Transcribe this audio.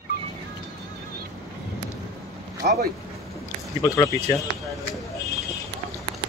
हाँ भाई दीपक थोड़ा पीछे है।